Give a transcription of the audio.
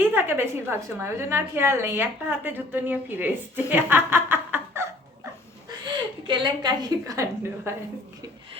থাকে বেশিরভাগ সময়, ওই জন্য আর খেয়াল নেই, একটা হাতে জুতো নিয়ে ফিরে এসছে। কেলেঙ্কারি কাণ্ড আর কি।